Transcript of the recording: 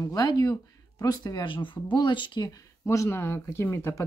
Гладью, просто вяжем футболочки, можно какими-то.